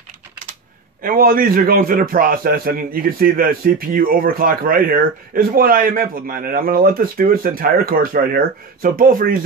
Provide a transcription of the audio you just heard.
And while these are going through the process, and you can see the CPU overclock right here, is what I am implementing. I'm going to let this do its entire course right here. So both of these